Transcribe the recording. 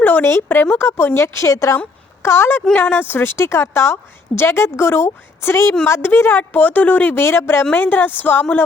లోని ప్రముఖ పుణ్యక్షేత్రం కాలజ్ఞాన సృష్టికర్త జగద్గురు శ్రీ మద్విరాట్ పోతులూరి వీరబ్రహ్మేంద్ర స్వాముల.